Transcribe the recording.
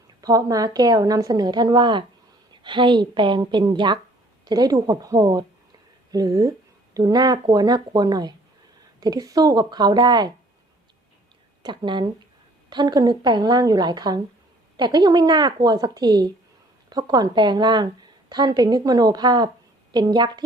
เพราะม้าแก้วนำเสนอท่านว่า ให้แปลงเป็นยักษ์จะได้ดูโหดๆหรือดูน่ากลัวน่ากลัวหน่อย จะได้สู้กับเขาได้ จากนั้นท่านก็นึกแปลงร่างอยู่หลายครั้ง แต่ก็ยังไม่น่ากลัวสักที เพราะก่อนแปลงร่างท่านไปนึกมโนภาพเป็นยักษ์ที่